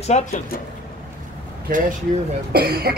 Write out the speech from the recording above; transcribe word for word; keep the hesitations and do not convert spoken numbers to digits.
Exception. Cashier has made.